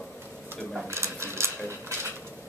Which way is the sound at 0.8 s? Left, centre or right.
Right.